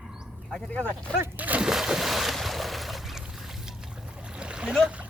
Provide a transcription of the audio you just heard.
আচ্ছা, ঠিক আছে। এই, কি হলো?